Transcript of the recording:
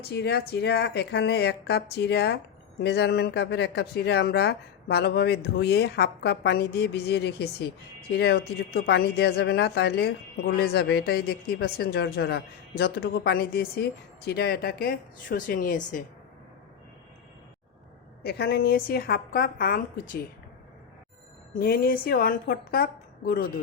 চিরা এখানে 1 কাপ চিরা, মেজারমেন্ট কাপের 1 কাপ চিরা আমরা ভালোভাবে ধুয়ে হাফ কাপ পানি দিয়ে ভিজিয়ে রেখেছি। চিরায় অতিরিক্ত পানি দেওয়া যাবে না, তাহলে গলে যাবে। এটাই দেখতেই পাচ্ছেন ঝরঝরা। যতটুকু পানি দিয়েছি চিরা এটাকে শুষে নিয়েছে। এখানে নিয়েছি হাফ কাপ আম কুচি, নিয়ে নিয়েছি 1/4 কাপ গুঁড়ো দুধ।